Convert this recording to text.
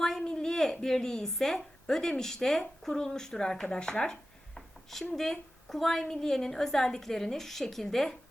Kuvayi Milliye Birliği ise Ödemiş'te kurulmuştur arkadaşlar. Şimdi Kuvayi Milliye'nin özelliklerini şu şekilde